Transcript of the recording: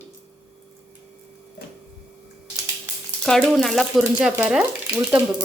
கடுகு நல்லா புரிஞ்சா பிற உளுத்தம்பருப்பு.